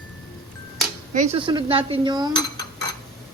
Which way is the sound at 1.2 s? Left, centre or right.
Centre.